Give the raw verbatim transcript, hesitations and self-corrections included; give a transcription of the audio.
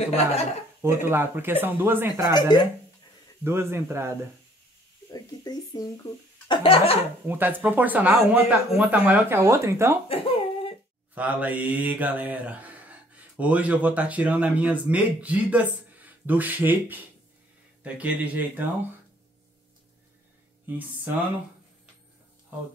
Outro lado, outro lado, porque são duas entradas, né? Duas entradas. Aqui tem cinco. Caraca, um tá desproporcional, uma tá, uma tá maior que a outra, então? Fala aí, galera. Hoje eu vou tá tirando as minhas medidas do shape. Daquele jeitão. Insano.